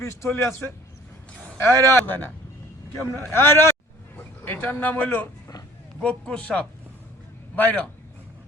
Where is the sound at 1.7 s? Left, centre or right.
Right.